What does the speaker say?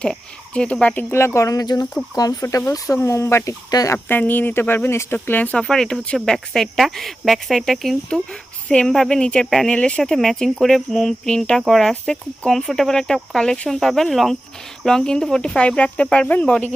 যেহেতু বাটিকগুলো গরমের জন্য খুব কমফোর্টেবল, সো মোম বাটিকটা আপনারা নিয়ে নিতে পারবেন stock clearance offer. এটা হচ্ছে ব্যাক সাইডটা। ব্যাক সাইডটা কিন্তু সেমভাবে নিচের প্যানেলের সাথে ম্যাচিং করে মোম প্রিন্টটা করা আছে। খুব কমফোর্টেবল একটা কালেকশন পাবেন। লং লং কিন্তু 45 রাখতে পারবেন, বডি।